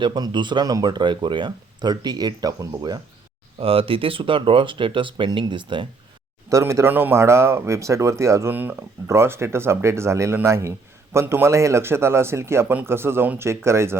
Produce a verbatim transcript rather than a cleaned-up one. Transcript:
आपण दुसरा number try करूया, थर्टी एट टाकून बघूया. अ, तिथेसुद्धा draw status pending दिसतं आहे. तर मित्रांनो, म्हाडा वेबसाईटवरती अजून draw status update झालेलं नाही, पण तुम्हाला हे लक्षात आलं असेल की आपण कसं जाऊन चेक करायचं.